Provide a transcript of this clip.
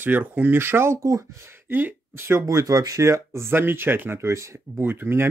Сверху мешалку, и все будет вообще замечательно. То есть будет у меня